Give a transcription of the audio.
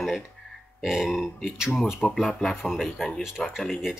And the two most popular platforms that you can use to actually get